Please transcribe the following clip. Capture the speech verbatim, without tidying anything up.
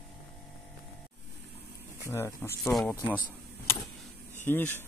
Так, ну что, вот у нас финиш.